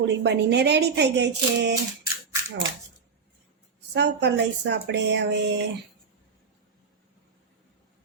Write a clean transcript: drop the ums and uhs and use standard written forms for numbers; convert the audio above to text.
પૂરી બનીને રેડી થઈ ગઈ છે. સર્વ કરી લઈશું આપણે હવે.